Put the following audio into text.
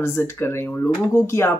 Visit कर रही हूँ लोगों को कि आप।